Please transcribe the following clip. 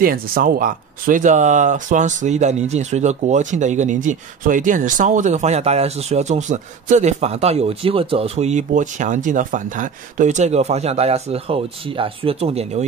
电子商务啊，随着双11的临近，随着国庆的一个临近，所以电子商务这个方向大家是需要重视。这里反倒有机会走出一波强劲的反弹。对于这个方向，大家是后期啊需要重点留意。